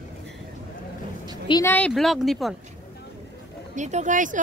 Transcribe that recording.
Pinay Vlog Nepal. Dito guys, oh.